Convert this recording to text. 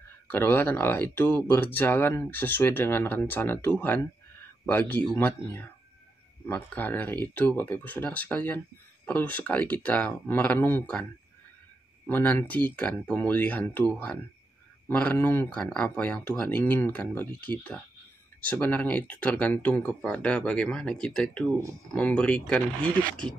Kedaulatan Allah itu berjalan sesuai dengan rencana Tuhan bagi umat-Nya. Maka dari itu, Bapak Ibu Saudara sekalian, perlu sekali kita merenungkan, menantikan pemulihan Tuhan, merenungkan apa yang Tuhan inginkan bagi kita. Sebenarnya itu tergantung kepada bagaimana kita itu memberikan hidup kita.